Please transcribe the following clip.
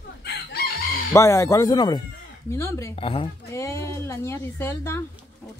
Vaya, ¿cuál es su nombre? ¿Mi nombre? Ajá. Es la niña Riselda.